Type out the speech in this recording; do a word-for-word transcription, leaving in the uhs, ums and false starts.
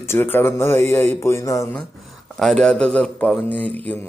ഇച്ചിരി കടന്ന കൈയായി പോയിന്നാണ് ആരാധകർ പറഞ്ഞിരിക്കുന്നത്.